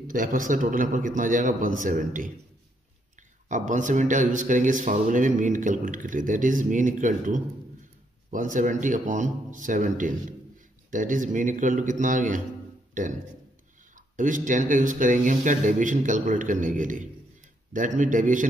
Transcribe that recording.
तो एफर्ट्स का टोटल यहाँ पर कितना आ जाएगा 170। आप 170 का यूज़ करेंगे इस फार्मूले में मीन कैलकुलेट के लिए, that is mean equal to 170 upon 17, that is mean equal to कितना आ गया 10। अब इस 10 का यूज़ करेंगे हम क्या, डेविएशन कैलकुलेट करने के लिए, that mean deviation.